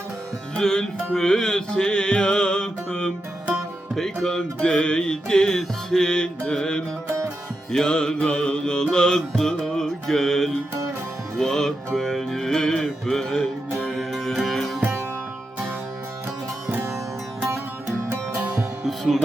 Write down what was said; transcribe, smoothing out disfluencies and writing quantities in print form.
Zülfü siyahım, peykan değdi sinem, yaralandı gel, vah beni beni.